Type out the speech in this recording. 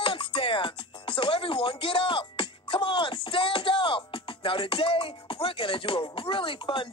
Dance. So everyone get up. Come on, stand up. Now today, we're gonna do a really fun